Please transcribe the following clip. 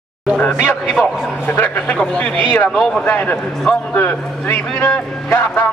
Bianchi bocht. Ze trekt een stuk op stuur hier aan de overzijde van de tribune. Gaat aan.